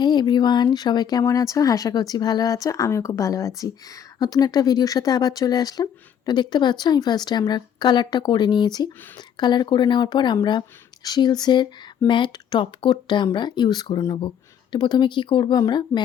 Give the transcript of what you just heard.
হে everyone, সবাই কেমন আছো? আশা করছি ভালো আছো। আমিও খুব ভালো আছি। নতুন একটা ভিডিওর সাথে আবার চলে আসলাম। তো দেখতে পাচ্ছ, আমি ফার্স্টে আমরা কালারটা করে নিয়েছি। কালার করে নেওয়ার পর আমরা শিলসের ম্যাট টপ কোটটা আমরা ইউজ করে নেব। তো প্রথমে কি করব, আমরা